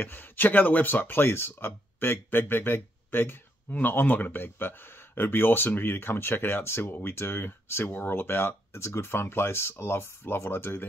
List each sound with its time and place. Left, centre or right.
0.0 s speech: left